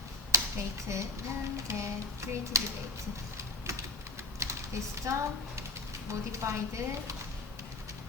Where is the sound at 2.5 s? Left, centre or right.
Right.